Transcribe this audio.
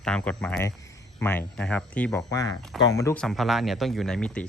ตามกฎหมายใหม่นะครับ ที่บอกว่ากล่องบรรทุกสัมภาระเนี่ยต้องอยู่ในมิติ